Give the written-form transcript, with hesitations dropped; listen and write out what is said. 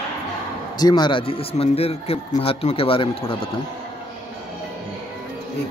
जी महाराज जी, इस मंदिर के महात्म्य के बारे में थोड़ा बताएं।